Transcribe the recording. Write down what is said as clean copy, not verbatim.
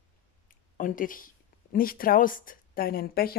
und dich nicht traust, deinen Becher